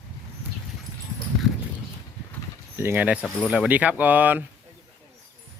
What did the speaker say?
เป็นยังไงได้สับปะรดแล้วสวัสดีครับก่อน